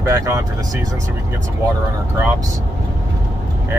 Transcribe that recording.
Back on for the season so we can get some water on our crops.